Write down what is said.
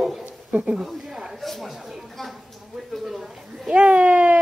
Yay!